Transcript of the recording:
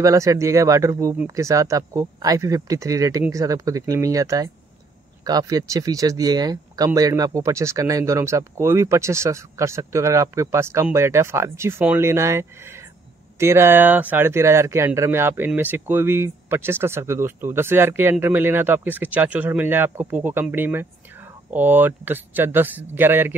वाला सेट दिया गया है वाटर प्रूफ के साथ, आपको IP53 rating के साथ आपको देखने मिल जाता है। काफ़ी अच्छे फीचर्स दिए गए हैं। कम बजट में आपको परचेस करना है, इन दोनों में से आप कोई भी परचेस कर सकते हो। अगर आपके पास कम बजट है, 5G phone लेना है, 13 या 13,500 के अंडर में आप इनमें से कोई भी परचेस कर सकते हो दोस्तों। 10,000 के अंडर में लेना है तो आपके इसके 4/64 मिल जाए आपको पोको कंपनी में, और 10-11 हज़ार के।